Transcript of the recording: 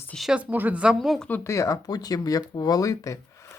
Зараз можуть замовкнути, а потім як увалити.